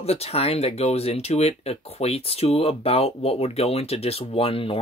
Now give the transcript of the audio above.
The time that goes into it equates to about what would go into just one